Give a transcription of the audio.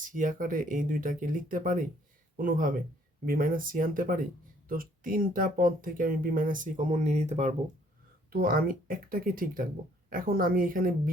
C আকারে এই দুইটাকে লিখতে পারি কোনোভাবে, B minus C আনতে পারি। তো তিনটা পদ থেকে আমি B minus C common নিয়ে নিতে পারবো। তো আমি একটাকে ঠিক রাখবো। এখন আমি এখানে বি।